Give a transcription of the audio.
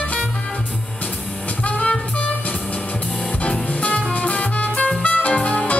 (no speech)